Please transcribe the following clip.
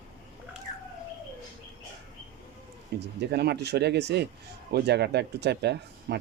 এই যে যেখানে মাটি সরিয়ে গেছে ওই জায়গাটা একটু চাপা।